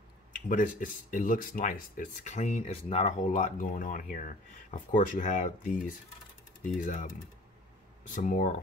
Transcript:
But it looks nice. It's clean. It's not a whole lot going on here. Of course, you have these some more.